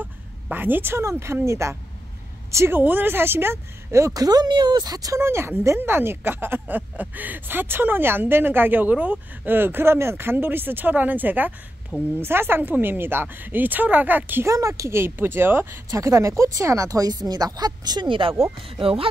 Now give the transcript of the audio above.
12,000원 팝니다. 지금 오늘 사시면 그러면 4,000원이 안 된다니까. 4,000원이 안 되는 가격으로 그러면 간도리스 철화는 제가 봉사 상품입니다. 이 철화가 기가 막히게 이쁘죠. 자, 그 다음에 꽃이 하나 더 있습니다. 화춘이라고.